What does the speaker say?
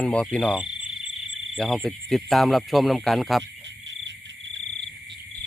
บ่พี่น้อง เดี๋ยวเราไปติดตามรับชมนำกันครับ